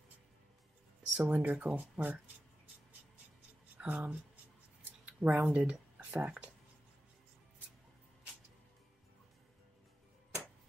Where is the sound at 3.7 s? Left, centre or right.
Right.